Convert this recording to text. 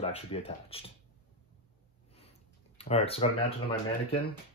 Would actually be attached. All right, so I got it mounted on my mannequin.